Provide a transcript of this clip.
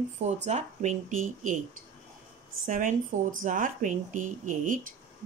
Fours are 28. 7 fours are 28.